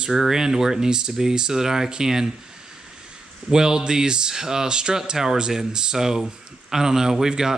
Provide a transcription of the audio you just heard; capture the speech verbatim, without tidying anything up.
Rear end where it needs to be so that I can weld these uh, strut towers in. So I don't know, we've got